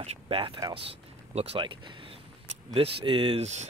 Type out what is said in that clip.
Bathhouse looks like. This is